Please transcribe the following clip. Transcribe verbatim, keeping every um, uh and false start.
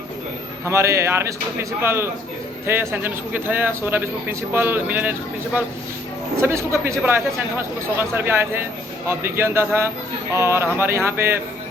हमारे army school के principal थे, Saint James school के थे, सोरा school principal, millionaire school principal, सभी स्कूल के प्रिंसिपल आए थे। Saint Thomas school के सौगन सर भी आए थे और विज्ञान दा था और हमारे यहाँ पे।